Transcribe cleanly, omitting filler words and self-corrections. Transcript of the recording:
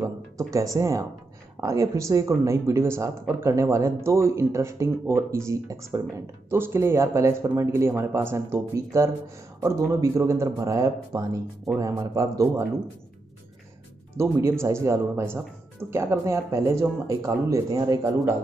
तो कैसे हैं आप? आगे फिर से एक और नई वीडियो के साथ और करने वाले हैं दो इंटरेस्टिंग और इजी एक्सपेरिमेंट। तो उसके लिए यार पहले एक्सपेरिमेंट के लिए हमारे पास हैं दो बीकर और दोनों बीकरों के अंदर भरा है पानी और है हमारे पास दो आलू, दो मीडियम साइज़ के आलू हैं भाई साहब। तो क्या करते हैं यार, पहले जो हम एक आलू लेते हैं यार, एक आलू डालते